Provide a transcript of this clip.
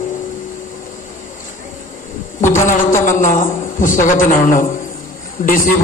ബുദ്ധനടത്തം എന്ന പുസ്തകത്തിനാണ് DC.